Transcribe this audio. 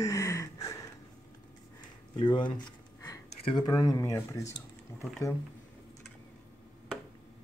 Λοιπόν, αυτή εδώ πρέπει να είναι μία πρίζα. Οπότε.